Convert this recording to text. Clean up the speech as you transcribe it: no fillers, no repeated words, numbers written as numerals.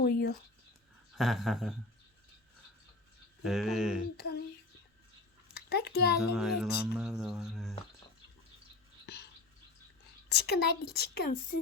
Uyuyor. Evet. Tanıyorum. Bak Buradan diğerleri de ayrılanlar da var. Evet. Çıkın hadi çıkın siz.